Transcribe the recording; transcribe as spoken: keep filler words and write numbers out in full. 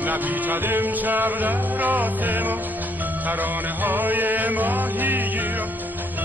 نپیچد امشب در آسمان ترانه های ماهیگیران.